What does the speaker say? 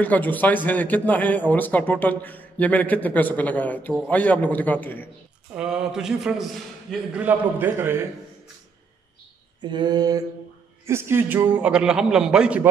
का जो साइज़ है ये कितना है और इसका टोटल ये मैंने कितने पैसों पे लगाया है, तो आइए आप लोगों को दिखाते हैं। तो जी फ्रेंड्स, ये ग्रिल आप लोग देख रहे हैं, ये इसकी जो अगर हम लंबाई की बात।